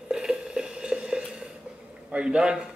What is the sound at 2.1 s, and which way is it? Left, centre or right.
Speech, centre.